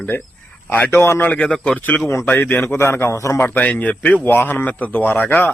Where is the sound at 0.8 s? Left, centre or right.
Left.